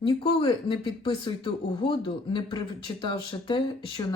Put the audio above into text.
Ніколи не підписуйте угоду, не прочитавши те, що